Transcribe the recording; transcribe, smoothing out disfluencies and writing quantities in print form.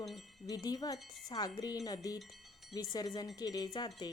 विधिवत सागरी नदीत विसर्जन केले जाते.